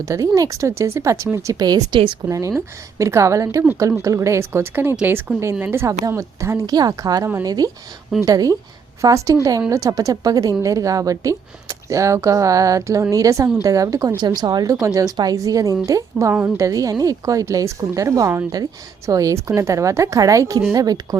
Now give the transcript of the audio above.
Next వచ్చేసి పచ్చిమిర్చి paste వేసుకున్నాను నేను. మీరు కావాలంటే ముక్కలు ముక్కలు కూడా వేసుకోవచ్చు, కానీ ఇట్లా వేసుకుంటే ఏంటంటే సబ్దా మొత్తానికి ఆ కారం అనేది ఉంటుంది. ఫాస్టింగ్ టైంలో చప్పచప్పగా తినలేరు కాబట్టి ఒక అట్లా నీరసంగా ఉంటుంది కాబట్టి కొంచెం సాల్ట్ కొంచెం స్పైసీగా తింటే బాగుంటుంది అని ఎక్కువ ఇట్లా వేసుకుంటారు, బాగుంటుంది. సో వేసుకున్న తర్వాత కడాయి కింద పెట్టుకొని.